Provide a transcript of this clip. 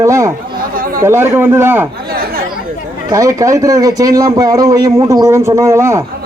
எல்லாருக்கும் வந்துதா? கழுத்துல இருக்க செயின்லாம் போய் அடவு வை மூட்டு கொடுக்குறேன்னு சொன்னாங்களா?